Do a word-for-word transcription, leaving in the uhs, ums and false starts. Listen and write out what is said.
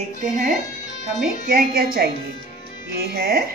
देखते हैं हमें क्या क्या चाहिए। ये है।